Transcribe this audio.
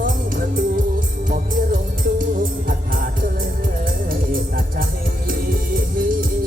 งประตูบอกที่ลงตู้ผัดผ่าก็เลยตัดใจ